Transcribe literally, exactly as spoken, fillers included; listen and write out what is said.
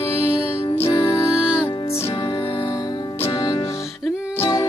Il n'attend pas le.